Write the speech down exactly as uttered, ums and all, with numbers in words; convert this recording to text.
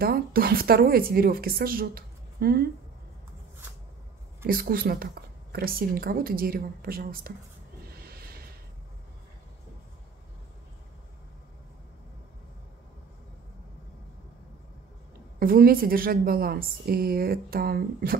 Да, то второй эти веревки сожжет. М-м. Искусно так, красивенько. А вот и дерево, пожалуйста. Вы умеете держать баланс, и это